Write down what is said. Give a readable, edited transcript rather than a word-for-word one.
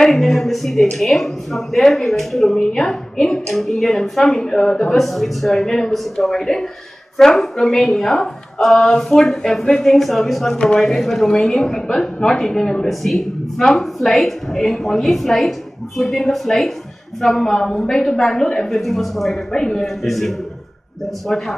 Indian Embassy they came. From there we went to Romania in Indian from the bus which Indian Embassy provided. From Romania, food, everything, service was provided by Romanian people, not Indian Embassy. From flight, in only flight, food in the flight, from Mumbai to Bangalore, everything was provided by Indian Embassy. That's what happened.